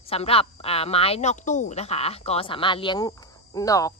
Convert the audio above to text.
สำหรับไม้นอกตู้นะคะ ก็สามารถเลี้ยงดอก